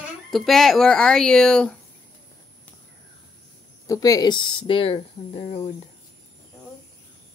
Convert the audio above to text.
Tupe, where are you? Tupe is there on the road.